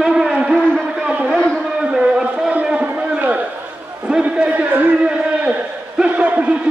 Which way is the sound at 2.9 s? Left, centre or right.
Right.